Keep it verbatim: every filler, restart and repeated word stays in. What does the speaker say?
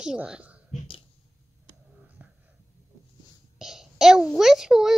One. And which one?